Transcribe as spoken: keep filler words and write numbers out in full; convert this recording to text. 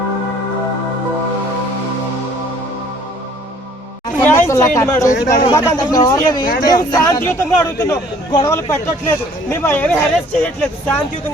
న్యాయం చేయండి మేడం. మాకు అంతకు మించి ఏం- మేము శాంతియుతంగా అడుగుతున్నాం, గొడవలు పెట్టట్లేదు, మేము ఏమి హెరాస్ చేయట్లేదు, శాంతియుతంగా.